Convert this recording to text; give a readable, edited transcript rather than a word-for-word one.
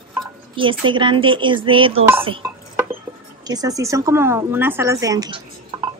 Y este grande es de 12. Que es así, son como unas alas de ángel.